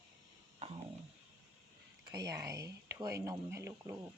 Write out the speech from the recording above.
เอา ขยายถ้วยนมให้ลูกๆ